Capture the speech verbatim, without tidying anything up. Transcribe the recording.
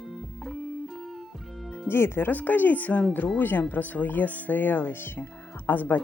Діти, розкажіть своїм друзям про своє селище, а з